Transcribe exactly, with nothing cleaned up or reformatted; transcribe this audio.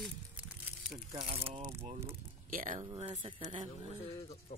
Sega karo bolu. Ya Allah, segera.